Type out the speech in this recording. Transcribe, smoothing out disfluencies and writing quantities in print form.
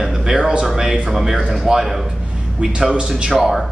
The barrels are made from American white oak. We toast and char.